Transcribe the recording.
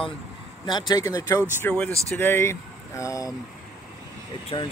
Not taking the Toadster with us today. It turns